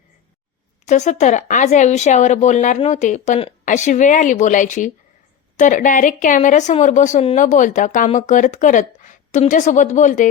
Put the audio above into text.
तसं तर आज या विषयावर बोलणार नव्हते, पण अशी वेळ आली बोलायची तर डायरेक्ट कॅमेरासमोर बसून न बोलता कामं करत करत तुमच्यासोबत बोलते.